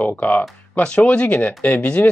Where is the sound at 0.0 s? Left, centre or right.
Left.